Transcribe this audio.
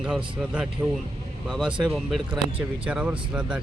संघावर श्रद्धा ठेवून, बाबासाहेब आंबेडकरांच्या विचारावर श्रद्धा.